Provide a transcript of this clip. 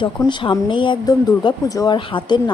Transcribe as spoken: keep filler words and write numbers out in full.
যখন সামনেই একদম দুর্গাপুজো আর হাতের।